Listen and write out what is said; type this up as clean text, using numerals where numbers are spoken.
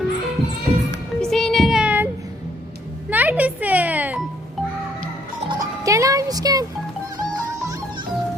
Hüseyin Eren. Neredesin? Gel Alpiş gel.